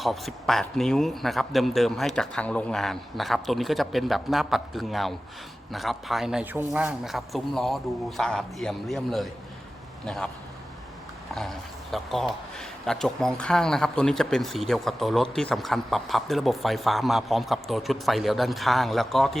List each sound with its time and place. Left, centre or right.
0.0 s speech: centre
11.3 s speech: centre